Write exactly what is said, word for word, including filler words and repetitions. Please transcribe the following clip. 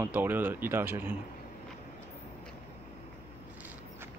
斗六的义大小巨蛋。